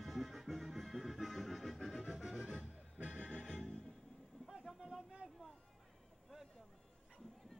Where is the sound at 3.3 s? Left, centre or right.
Centre.